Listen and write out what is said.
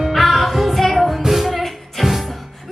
아, 새로운 미소를 찾았어.